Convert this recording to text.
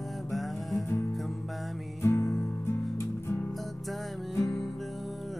Buy, come buy me a diamond.